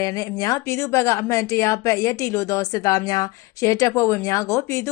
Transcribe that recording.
နဲ့အမျှ ပြည်သူ့ဘက်က အမှန်တရားဘက်ရပ်တည်လိုသော စစ်သားများ ရဲတပ်ဖွဲ့ဝင်များကို ပြည်သူ